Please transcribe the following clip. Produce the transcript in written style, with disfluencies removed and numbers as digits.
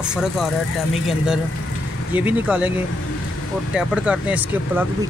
फ़र्क आ रहा है टैमी के अंदर, ये भी निकालेंगे और टैपर करते हैं। इसके प्लग भी।